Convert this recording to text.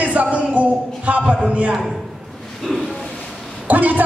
Za Mungu hapa duniani.